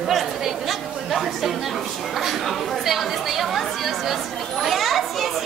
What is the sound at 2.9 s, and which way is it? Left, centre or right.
Chatter, centre.